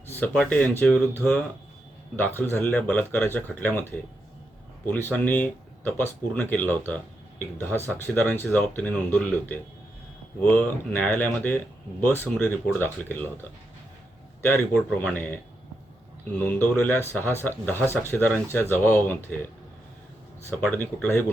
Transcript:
सपाटे यांच्याविरुद्ध दाखल झालेल्या बलात्काराच्या खटल्यामध्ये पोलिसांनी तपास पूर्ण केलेला होता. एक 10 साक्षीदारांचे जबाब त्यांनी नोंदवलेले होते व न्यायालयामध्ये ब समरी रिपोर्ट दाखल केलेला होता. त्या रिपोर्टप्रमाणे नोंदवलेल्या 10 साक्षीदारांच्या जबाबामध्ये सपाटेंनी कुठलाही गुन्हा